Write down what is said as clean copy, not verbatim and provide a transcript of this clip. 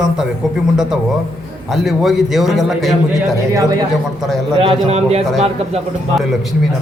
ಅಂತವೆ ಕೋಪಿ ಮುಂಡತಾವು. ಅಲ್ಲಿ ಹೋಗಿ ದೇವ್ರಿಗೆಲ್ಲ ಕೈ ಮುಗಿತಾರೆ, ದೇವ್ರ ಪೂಜೆ ಮಾಡ್ತಾರೆ, ಎಲ್ಲ ದೇವಸ್ಥಾನಕ್ಕೆ ಹೋಗ್ತಾರೆ. ನೋಡಿ, ಲಕ್ಷ್ಮೀ.